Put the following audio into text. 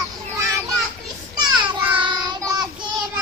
Radha Krishna Radha.